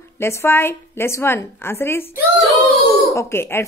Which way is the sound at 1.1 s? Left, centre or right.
Left.